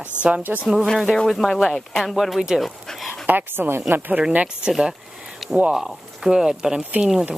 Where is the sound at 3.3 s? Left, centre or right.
Right.